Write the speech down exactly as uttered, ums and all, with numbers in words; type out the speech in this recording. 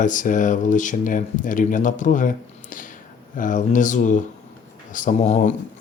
Величини рівня напруги. Е, Внизу самого.